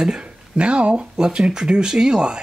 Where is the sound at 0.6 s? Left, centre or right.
Right.